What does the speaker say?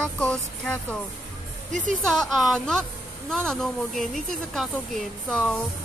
Kuraco's Castle. This is a not a normal game. This is a castle game. So